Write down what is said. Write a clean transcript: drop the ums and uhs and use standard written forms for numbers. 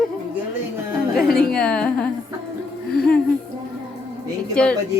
Ang galing ah. Ang galing ah. Picture. Thank you, Papa G.